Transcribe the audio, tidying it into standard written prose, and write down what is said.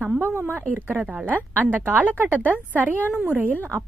சம்பவமா இருக்கிறதால அந்த காலகட்டத்தை சரியான முறையில்.